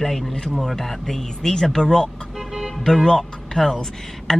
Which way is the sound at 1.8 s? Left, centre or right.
Left.